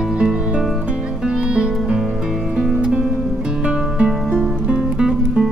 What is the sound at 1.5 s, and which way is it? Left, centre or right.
Music, centre.